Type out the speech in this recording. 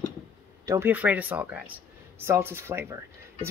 Don't be afraid of salt, guys. Salt is flavor. It's